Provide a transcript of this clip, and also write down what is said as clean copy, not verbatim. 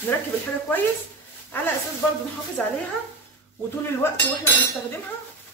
نركب الحاجة كويس على أساس برضو نحافظ عليها وطول الوقت وإحنا بنستخدمها.